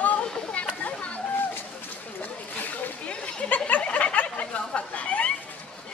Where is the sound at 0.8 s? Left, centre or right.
Left.